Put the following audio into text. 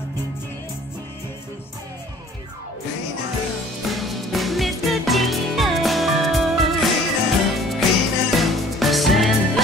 Mr. Dino.